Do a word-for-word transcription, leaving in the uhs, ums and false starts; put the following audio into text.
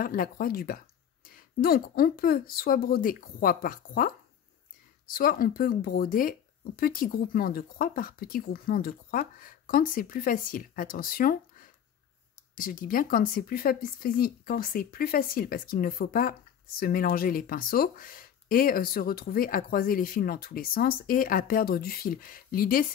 La croix du bas. Donc, on peut soit broder croix par croix, soit on peut broder petit groupement de croix par petit groupement de croix quand c'est plus facile. Attention, je dis bien quand c'est plus facile, quand c'est plus facile, parce qu'il ne faut pas se mélanger les pinceaux et se retrouver à croiser les fils dans tous les sens et à perdre du fil. L'idée,